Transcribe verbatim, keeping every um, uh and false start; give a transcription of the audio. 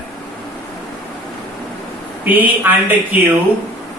P and Q.